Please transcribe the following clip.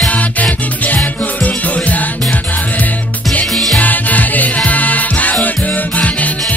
Mwĩhokeku nĩekũrũmbũyania nawe. Niĩ ndiganagĩra maũndũ manene.